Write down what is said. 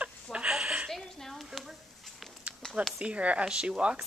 Walk up the stairs now, Goober. Let's see her as she walks.